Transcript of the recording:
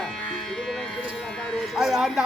அது அந்த.